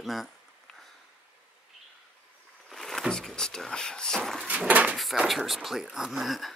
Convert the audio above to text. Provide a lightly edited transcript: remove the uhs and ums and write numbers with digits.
That's good stuff. So, manufacturer's plate on that.